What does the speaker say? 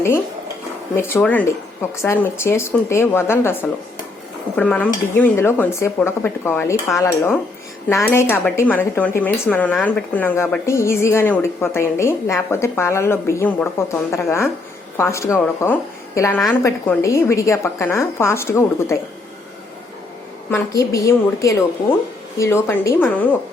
మీరు చూడండి ఒకసారి, మీరు చేసుకుంటే వదలరు అసలు. ఇప్పుడు మనం బియ్యం ఇందులో కొంచెంసేపు ఉడకపెట్టుకోవాలి పాలల్లో. నానే కాబట్టి మనకి 20 మినిట్స్ మనం నానబెట్టుకున్నాం కాబట్టి ఈజీగానే ఉడికిపోతాయండి. లేకపోతే పాలల్లో బియ్యం ఉడకవు తొందరగా, ఫాస్ట్గా ఉడకవు. ఇలా నానబెట్టుకోండి విడిగా పక్కన, ఫాస్ట్గా ఉడుకుతాయి. మనకి బియ్యం ఉడికేలోపు ఈ లోపండి మనం.